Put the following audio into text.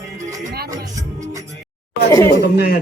તમને.